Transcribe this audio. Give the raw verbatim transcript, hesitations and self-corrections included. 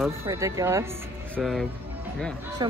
Ridiculous. So, yeah.